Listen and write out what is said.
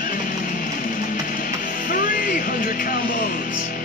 300 combos.